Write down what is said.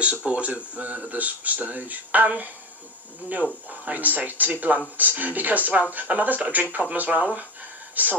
Supportive at this stage? No, I'd say, to be blunt, because, well, my mother's got a drink problem as well. So.